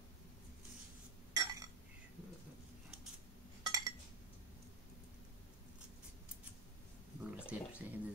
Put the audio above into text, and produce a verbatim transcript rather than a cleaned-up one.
Böyle tepsi.